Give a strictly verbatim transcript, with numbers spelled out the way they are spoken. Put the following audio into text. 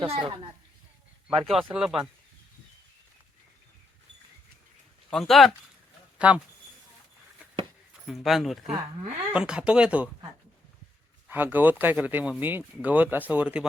वासराला. बारक्या वासराला बांध. ओंकार, थांब. हं, बांध वरती. पण खातो काय तो? हा गवत काय करते मम्मी, गवत असं वरती.